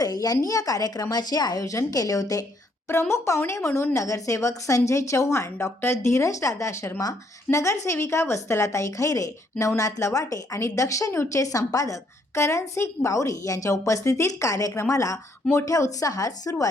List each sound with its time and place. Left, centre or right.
0.0 s a woman's voice: left
2.9 s a woman's voice: left